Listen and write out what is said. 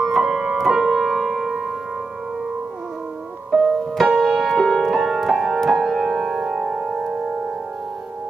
(no speech)